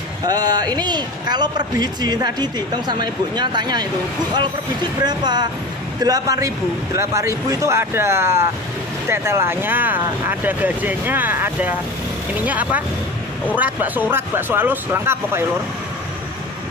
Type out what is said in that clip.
Ini kalau per biji tadi dihitung sama ibunya, tanya itu, Bu, kalau per biji berapa? 8.000. 8.000 itu ada tetelannya, ada gajahnya, ada ininya apa? Urat, bakso halus, lengkap pokoknya lur.